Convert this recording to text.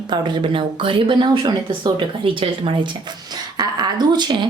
Powder બનાવવો. ઘરે બનાવશો ને તો 100% રિઝલ્ટ મળે છે. આ આદું છે.